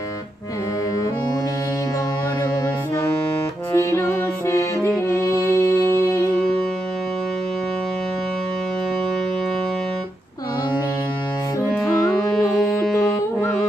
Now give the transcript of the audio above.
এমনই ভরসা ছিল সেদিন। আমি শুধানো।